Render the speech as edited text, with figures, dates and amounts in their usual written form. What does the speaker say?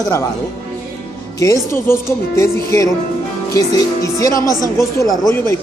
Grabado que estos dos comités dijeron que se hiciera más angosto el arroyo.